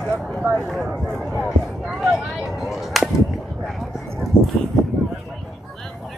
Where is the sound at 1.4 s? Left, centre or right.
Centre.